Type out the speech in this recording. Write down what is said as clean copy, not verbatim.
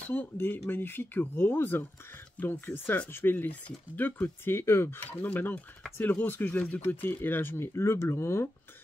Sont des magnifiques roses. Donc ça, je vais le laisser de côté. Non, bah non, c'est le rose que je laisse de côté. Et là, je mets le blanc.